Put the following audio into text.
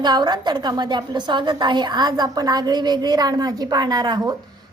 गावरान तडकामध्ये आपलं स्वागत आहे. आज आपण आगळी वेगळी रानभाजी पाहणार आहोत.